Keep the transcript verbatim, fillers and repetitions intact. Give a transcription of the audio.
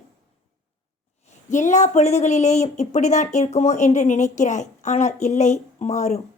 எல்லா பொழுதுகளிலேயும் இப்படிதான் இருக்குமோ என்று நினைக்கிறாய். ஆனால் இல்லை, மாறும்.